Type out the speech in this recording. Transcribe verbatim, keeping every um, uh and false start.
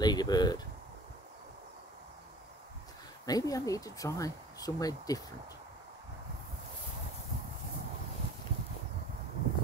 Ladybird. Maybe I need to try somewhere different.